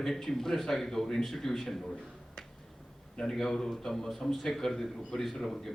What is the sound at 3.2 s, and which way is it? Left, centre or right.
A man's voice, centre.